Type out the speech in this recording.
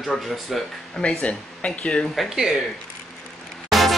Androgynous look. Amazing. Thank you. Thank you.